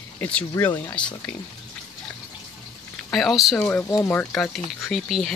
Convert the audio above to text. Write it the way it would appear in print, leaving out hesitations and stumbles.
It's really nice looking. I also, at Walmart, got the creepy